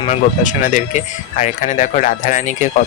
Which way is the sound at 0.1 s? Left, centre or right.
Left.